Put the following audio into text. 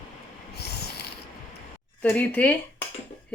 तर इथे.